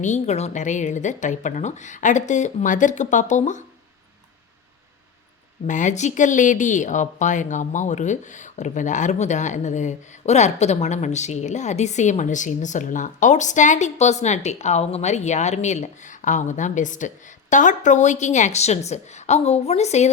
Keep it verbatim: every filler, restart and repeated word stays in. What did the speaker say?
நீங்களும் நிறைய எழுத ட்ரை பண்ணணும். அடுத்து மதருக்கு பார்ப்போமா? Magical lady. அப்பா, எங்கள் அம்மா ஒரு ஒரு அற்புதம், என்னது, ஒரு அற்புதமான மனுஷி, இல்லை அதிசய மனுஷின்னு சொல்லலாம். அவுட்ஸ்டாண்டிங் பர்சனாலிட்டி, அவங்க மாதிரி யாருமே இல்லை, அவங்க தான் best. Thought provoking actions, அவங்க ஒவ்வொன்றும் செய்கிற.